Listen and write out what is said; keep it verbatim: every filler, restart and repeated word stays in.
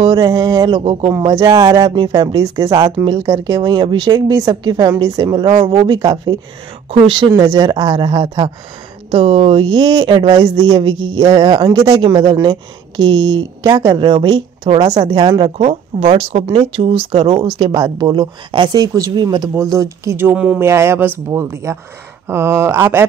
हो रहे हैं, लोगों को मज़ा आ रहा है अपनी फैमिलीज़ के साथ मिल करके। वहीं अभिषेक भी सबकी फैमिली से मिल रहा है और वो भी काफ़ी खुश नज़र आ रहा था। तो ये एडवाइस दी है विकी अंकिता की मदर ने कि क्या कर रहे हो भाई, थोड़ा सा ध्यान रखो, वर्ड्स को अपने चूज़ करो, उसके बाद बोलो, ऐसे ही कुछ भी मत बोल दो कि जो मुंह में आया बस बोल दिया। आप।